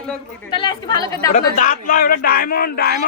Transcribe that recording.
তাহলে আজকে ভালো করে ওটা তো দাঁত নয়, ওটা ডায়মন্ড, ডায়মন্ড।